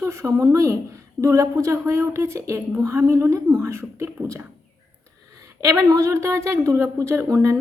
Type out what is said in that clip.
সমন্বয়ে দুর্গাপূজা হয়ে উঠেছে এক মহামিলনের মহাশক্তির পূজা। এবার নজর দেওয়া যাক দুর্গাপূজার অন্যান্য।